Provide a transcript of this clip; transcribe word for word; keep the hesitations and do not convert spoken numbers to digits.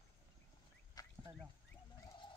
سلام.